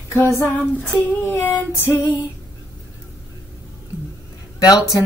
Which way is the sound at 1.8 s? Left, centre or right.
Left.